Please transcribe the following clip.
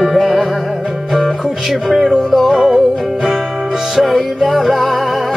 が唇のせいなら。